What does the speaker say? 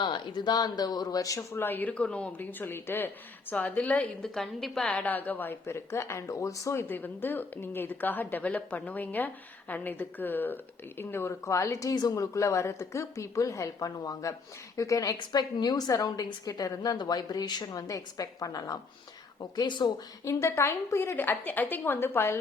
இதுதான் அந்த ஒரு வருஷம் ஃபுல்லாக இருக்கணும் அப்படின்னு சொல்லிட்டு. ஸோ அதில் இது கண்டிப்பாக ஆட் ஆக வாய்ப்பு இருக்கு. அண்ட் ஆல்சோ இது வந்து நீங்கள் இதுக்காக டெவலப் பண்ணுவீங்க. அண்ட் இதுக்கு இந்த ஒரு குவாலிட்டிஸ் உங்களுக்குள்ள வர்றதுக்கு பீப்புள் ஹெல்ப் பண்ணுவாங்க. You can expect new surroundings கிட்ட இருந்து அந்த வைப்ரேஷன் வந்து எக்ஸ்பெக்ட் பண்ணலாம். ஓகே, ஸோ இந்த time period I think வந்து பல.